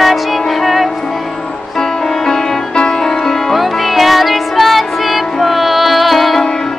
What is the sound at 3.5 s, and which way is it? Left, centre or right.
Music, centre.